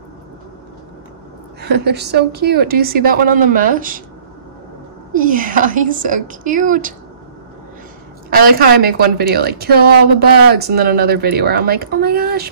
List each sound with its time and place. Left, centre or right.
1.6 s a woman's voice: right
5.1 s a woman's voice: right
8.3 s a woman's voice: right